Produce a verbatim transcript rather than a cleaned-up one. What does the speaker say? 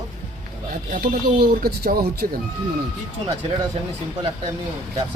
এত- এত টাকা ও- ওর কাছে চাওয়া হচ্ছে কেন, কি মনে হচ্ছে? কিচ্ছু না, ছেলেটা সেমনি সিম্পল একটা এমনি ব্যবসা।